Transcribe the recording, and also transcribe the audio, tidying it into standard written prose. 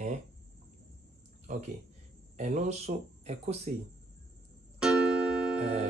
Okay, ɛno nso ɛkɔ sei.